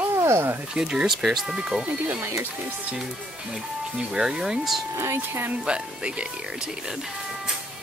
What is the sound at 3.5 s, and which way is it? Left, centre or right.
Speech, centre.